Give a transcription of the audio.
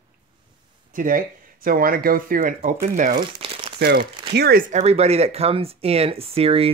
today. So I want to go through and open those. So here is everybody that comes in Series